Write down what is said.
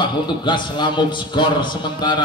Untuk Gas Lamuk skor sementara.